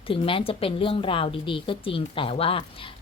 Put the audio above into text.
ถึงแม้จะเป็นเรื่องราวดีๆ ก็จริงแต่ว่า